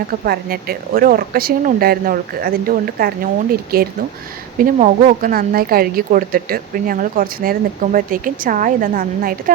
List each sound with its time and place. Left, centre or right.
0.1 s a woman's voice: right